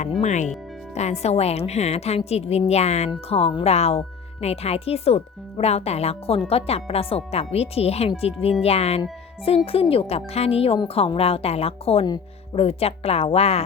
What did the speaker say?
รค์ใหม่ การแสวงหาทางจิตวิญญาณของเรา ในท้ายที่สุดเราแต่ละคนก็จะประสบกับวิถีแห่งจิตวิญญาณ ซึ่งขึ้นอยู่กับค่านิยมของเราแต่ละคน หรือจะกล่าวว่า